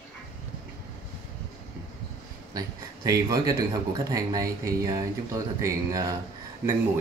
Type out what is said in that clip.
Đây. Thì với cái trường hợp của khách hàng này thì chúng tôi thực hiện nâng mũi.